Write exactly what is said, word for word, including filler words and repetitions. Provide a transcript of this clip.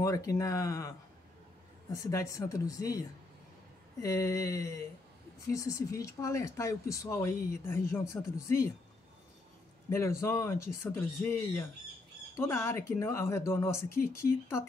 Moro aqui na, na cidade de Santa Luzia. É, fiz esse vídeo para alertar o pessoal aí da região de Santa Luzia, Belo Horizonte, Santa Luzia, toda a área aqui ao redor nossa aqui, que está.